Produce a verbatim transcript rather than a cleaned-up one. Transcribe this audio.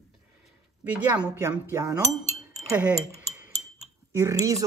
Vediamo pian piano. Eh, il riso.